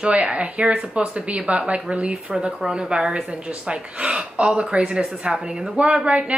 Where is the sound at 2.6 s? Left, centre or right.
Centre.